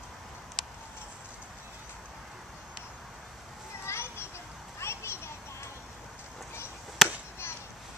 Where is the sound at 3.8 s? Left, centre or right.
Left.